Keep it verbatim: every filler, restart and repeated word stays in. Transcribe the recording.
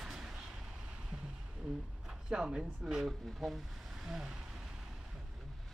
嗯，厦门是普通。嗯。